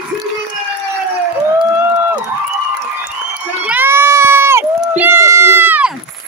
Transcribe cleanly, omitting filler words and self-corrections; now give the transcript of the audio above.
Yes! Yes!